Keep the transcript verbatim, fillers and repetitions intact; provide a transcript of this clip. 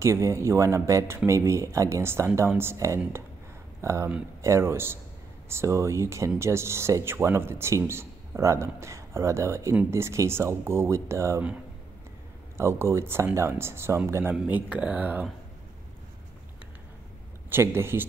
Give you, you wanna bet maybe against Sundowns and um, Arrows, so you can just search one of the teams. Rather, rather in this case I'll go with um, I'll go with Sundowns. So I'm gonna make uh, check the history.